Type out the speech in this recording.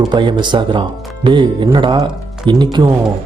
ஒரு பையன் மிஸ் ஆகுறான். டேய் என்னடா இன்னைக்கும்